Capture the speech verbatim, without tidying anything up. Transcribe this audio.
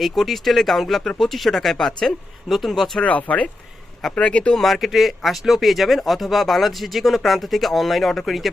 এই কোটি স্টাইলের গাউনগুলো আপনারা পঁচিশশো টাকায় পাচ্ছেন নতুন বছরের অফারে। আপনারা কিন্তু মার্কেটে আসলেও পেয়ে যাবেন, অথবা বাংলাদেশের যে কোনো প্রান্ত থেকে অনলাইনে অর্ডার করে নিতে।